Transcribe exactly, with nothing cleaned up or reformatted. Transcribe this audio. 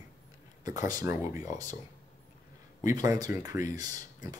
the customer will be also. We plan to increase